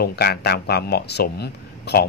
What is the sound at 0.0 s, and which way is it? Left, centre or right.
A man's voice, left.